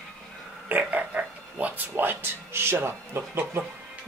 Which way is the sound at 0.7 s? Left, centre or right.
Right.